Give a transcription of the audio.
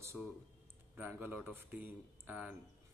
Also drank a lot of tea and.